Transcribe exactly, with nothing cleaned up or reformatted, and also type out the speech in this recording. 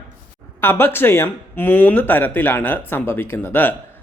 അപക്ഷയം മൂന്ന് തരത്തിലാണ് സംഭവിക്കുന്നത്.